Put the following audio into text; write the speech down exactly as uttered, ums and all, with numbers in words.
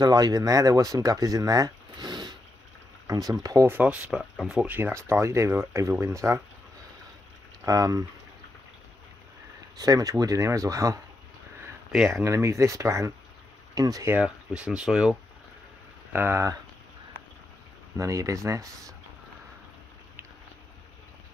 Alive in there. There was some guppies in there and some pothos, but unfortunately that's died over over winter. Um, so much wood in here as well. But yeah, I'm going to move this plant into here with some soil. Uh, none of your business.